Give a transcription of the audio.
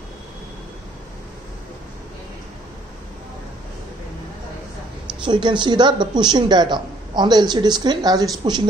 So you can see that the pushing data on the LCD screen as it's pushing.